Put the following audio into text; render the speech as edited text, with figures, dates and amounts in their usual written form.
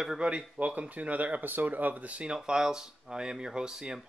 Everybody, welcome to another episode of the CNote Files. I am your host, CM.